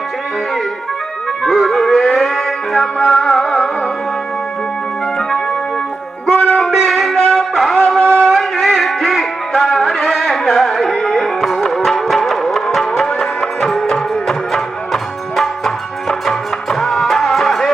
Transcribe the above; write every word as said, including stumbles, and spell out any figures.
શ્રી ગુરુવે નમઃ. ગુરુ બિન ભવનિધિ તરે નહીં.